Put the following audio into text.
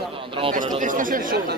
Entramos por el otro. Este es el sur.